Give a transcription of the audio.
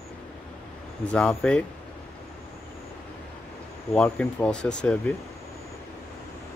जहाँ पे work in process है अभी।